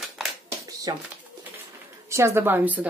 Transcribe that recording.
Все. Сейчас добавим сюда.